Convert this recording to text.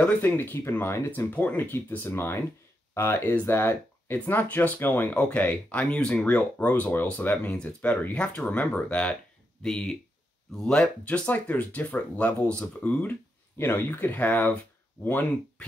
The other thing to keep in mind, it's important to keep this in mind, is that it's not just going, okay, I'm using real rose oil, so that means it's better. You have to remember that just like there's different levels of oud, you know, you could have one